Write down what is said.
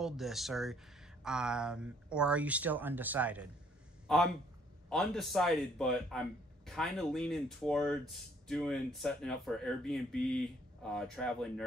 This, or are you still undecided? I'm undecided, but I'm kind of leaning towards setting up for Airbnb, traveling.